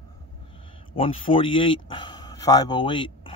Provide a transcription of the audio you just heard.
148, 508.